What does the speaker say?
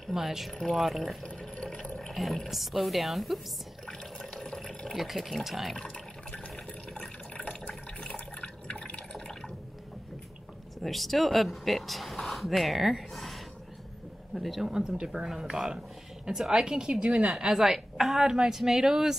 much water and slow down, oops, your cooking time. So there's still a bit there, but I don't want them to burn on the bottom. And so I can keep doing that as I add my tomatoes.